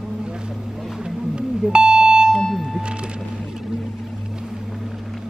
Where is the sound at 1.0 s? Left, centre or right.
Right.